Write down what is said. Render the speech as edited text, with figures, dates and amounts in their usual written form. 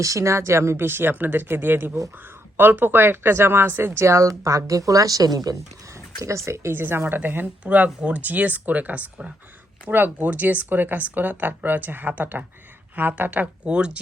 বেশি না যে আমি বেশি আপনাদেরকে দিয়ে দিব, অল্প কয়েকটা জামা আছে, জাল ভাগ্যে কোলায় সে নেবেন, ঠিক আছে। এই যে জামাটা দেখেন, পুরা গর্জিয়াস করে কাজ করা, পুরা গর্জিয়াস করে কাজ করা। তারপর আছে হাতাটা, হাতাটা।